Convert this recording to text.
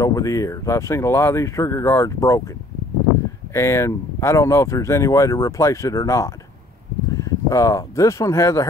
Over the years. I've seen a lot of these trigger guards broken, and I don't know if there's any way to replace it or not. This one has a